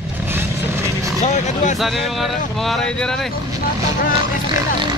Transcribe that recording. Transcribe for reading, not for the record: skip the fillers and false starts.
So, ikaduha. Saan yung mga rider ano eh?